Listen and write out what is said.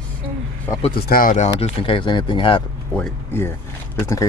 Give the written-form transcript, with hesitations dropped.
So I put this towel down just in case anything happened. Wait, yeah, just in case.